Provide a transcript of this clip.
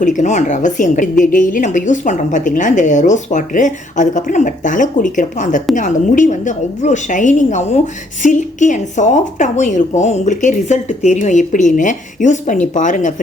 குளிக்கணுன்ற அவசியம் கிடையாது. டெய்லி நம்ம யூஸ் பண்ணுறோம் பார்த்தீங்களா இந்த ரோஸ் வாட்ரு. அதுக்கப்புறம் நம்ம தலை குளிக்கிறப்போ அந்த அந்த முடி வந்து அவ்வளோ ஷைனிங்காகவும் சில்கி அண்ட் சாஃப்டாகவும் இருக்கும். உங்களுக்கே ரிசல்ட் தெரியும் எப்படின்னு. யூஸ் பண்ணி பாருங்கள்.